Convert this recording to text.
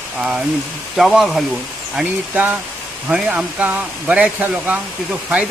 आनी तवा घालून आनी हंय आमकां बऱ्याचशा लोकांक तेजो फायदो.